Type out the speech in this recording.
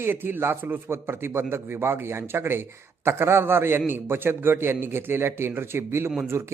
येथील लाचलुचपत प्रतिबंधक विभाग यांच्याकडे तक्रारदार यांनी बचत गट यांनी घेतलेल्या टेंडरचे बिल मंजूर.